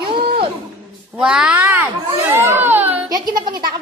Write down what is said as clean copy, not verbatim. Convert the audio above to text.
One. Yan, kinapangita ka.